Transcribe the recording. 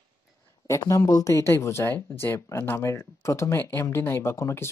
এক নাম বলতে এটাই বোঝায় যে নামের প্রথমে এমডি নাই বা কোনো কিছু।